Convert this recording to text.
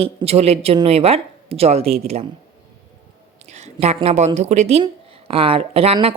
ঝোলের জন্য এবার জল দিয়ে দিলাম। ঢাকনা বন্ধ করে দিন আর রান্না।